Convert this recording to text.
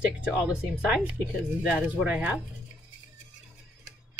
Stick to all the same size because that is what I have.